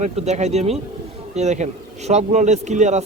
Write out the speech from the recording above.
একটু দেখাই দিই আমি। এই দেখেন সবগুলো লেজ ক্লিয়ার আছে।